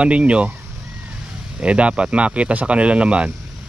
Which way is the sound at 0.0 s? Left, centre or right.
Right.